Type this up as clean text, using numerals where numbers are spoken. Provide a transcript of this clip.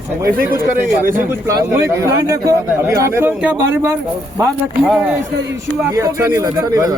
वैसे ही कुछ करेंगे, वैसे ही कुछ प्लान करेंगे। वो एक प्लान रखो। आपको अभी आने दो। क्या बार बार बाहर रखने का इसका इश्यू आपको ये अच्छा नहीं लगा, अच्छा नहीं लगा।